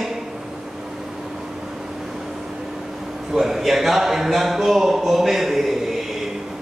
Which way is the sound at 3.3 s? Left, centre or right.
Centre.